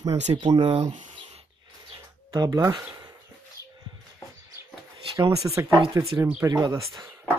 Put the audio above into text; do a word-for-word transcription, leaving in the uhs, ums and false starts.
Mai am să-i pun uh, tabla. Și cam astea sunt activitățile în perioada asta.